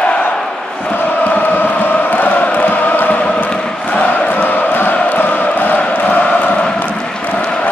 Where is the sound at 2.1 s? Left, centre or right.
Left.